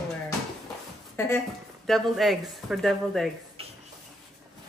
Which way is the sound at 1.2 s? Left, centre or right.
Centre.